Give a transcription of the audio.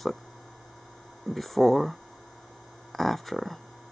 Look, before, after.